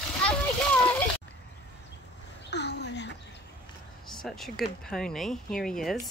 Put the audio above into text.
Oh my god! Such a good pony. Here he is.